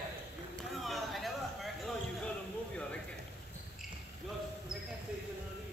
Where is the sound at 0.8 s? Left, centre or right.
Centre.